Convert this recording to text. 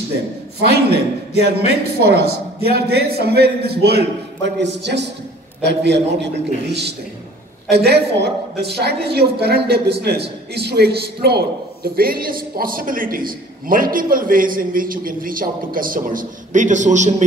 Them, find them. They are meant for us. They are there somewhere in this world, but it's just that we are not able to reach them. And therefore, the strategy of current day business is to explore the various possibilities, multiple ways in which you can reach out to customers, be it a social media.